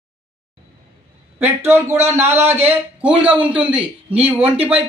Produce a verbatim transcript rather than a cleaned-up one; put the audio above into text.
Petrol కూడా నాలాగే కూల్గా ఉంటుంది. నీ ఒంటిపై.